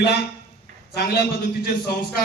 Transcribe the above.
चांगल्या पद्धतीचे संस्कार.